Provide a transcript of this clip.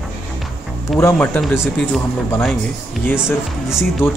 पूरा mutton recipe जो हम लोग बनाएंगे ये सिर्फ इसी दो।